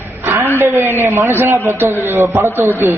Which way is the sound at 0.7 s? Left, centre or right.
Right.